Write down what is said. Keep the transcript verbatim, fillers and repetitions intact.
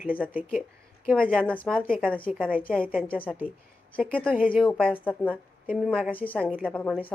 जाते की किंवा ज्यांना स्मार्त एकादशी करायची आहे त्यांच्यासाठी शक्यतो हे जे उपाय असतात ना, ते मी मागाशी सांगितल्याप्रमाणे.